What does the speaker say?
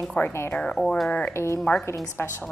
Coordinator or a marketing specialist.